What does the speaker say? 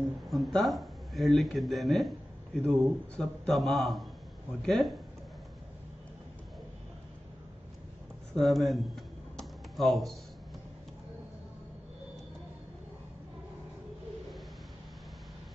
ಅಂತ ಹೇಳಲಿಕ್ಕಿದ್ದೇನೆ. ಇದು ಸಪ್ತಮ, okay, seventh house.